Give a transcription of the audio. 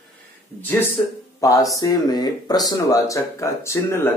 जिस पासे में प्रश्नवाचक का चिन्ह लगा।